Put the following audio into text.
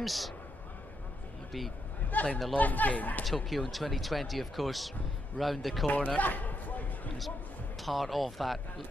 He'll be playing the long game. Tokyo in 2020, of course, round the corner. As part of that.